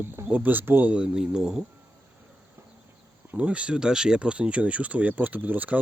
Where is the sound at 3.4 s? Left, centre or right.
Centre.